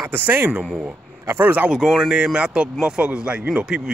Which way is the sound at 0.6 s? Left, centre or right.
Centre.